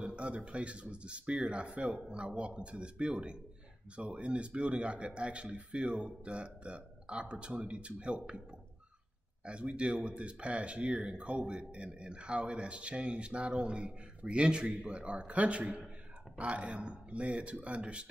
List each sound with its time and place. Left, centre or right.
0.0 s a sound: right
0.5 s speech: right
9.4 s speech: right